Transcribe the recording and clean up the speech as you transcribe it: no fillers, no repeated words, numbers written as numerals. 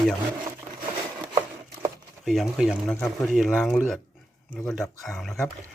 ขยำขยำขยำนะครับ เพื่อที่จะล้างเลือดแล้วก็ดับคาวนะครับ